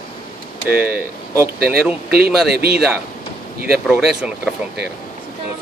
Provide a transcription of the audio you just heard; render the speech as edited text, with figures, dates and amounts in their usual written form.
Obtener un clima de vida y de progreso en nuestra frontera.